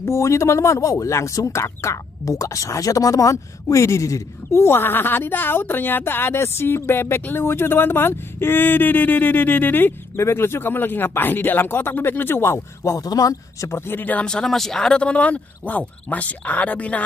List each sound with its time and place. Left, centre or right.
0.0 s speech: left
10.1 s speech: left
13.0 s speech: left
14.2 s speech: centre